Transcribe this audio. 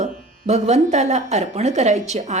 भगवंताला अर्पण करायची.